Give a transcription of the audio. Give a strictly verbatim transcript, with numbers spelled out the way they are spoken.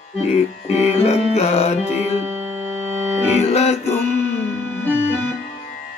ഇളങ്കാറ്റിൽ ഇളകും.